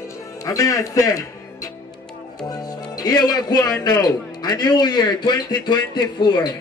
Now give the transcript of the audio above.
I mean I say, here we go on now. A new year, 2024.